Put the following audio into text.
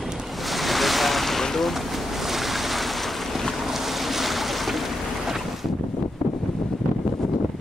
Window.